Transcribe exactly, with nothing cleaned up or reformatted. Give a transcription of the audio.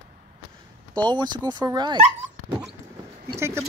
Ball wants to go for a ride. You take the